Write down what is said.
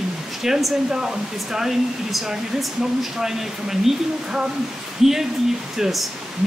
Sterncenter und bis dahin würde ich sagen, ihr wisst, Noppensteine kann man nie genug haben. Hier gibt es